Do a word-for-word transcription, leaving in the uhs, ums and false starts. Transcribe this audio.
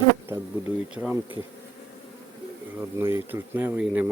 Так будують рамки. Жодної трутневої немає.